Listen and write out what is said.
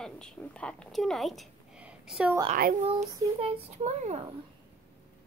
Genshin Impact tonight. So I will see you guys tomorrow.